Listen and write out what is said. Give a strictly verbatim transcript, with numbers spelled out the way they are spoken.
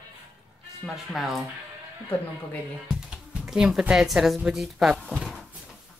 С маршмеллоу. И под «Ну, погоди». Клим пытается разбудить папку.